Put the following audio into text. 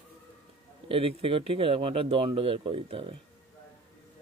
এদিক থেকেও ঠিক এরকম একটা দণ্ড বের করে দিতে হবে।